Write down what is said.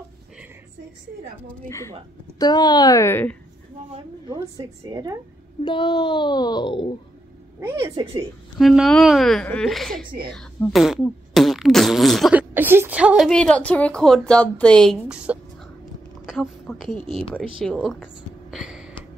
Sexy ना mummy तुम्हारा। No. Mummy बहुत sexy है ना? No. नहीं है sexy? No. Sexy है। She's telling me not to record dumb things. Look how fucking emo she looks.